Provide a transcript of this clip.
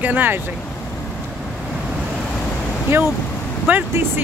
Sacanagem. Eu participei.